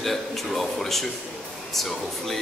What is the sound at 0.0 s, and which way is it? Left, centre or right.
Speech, centre.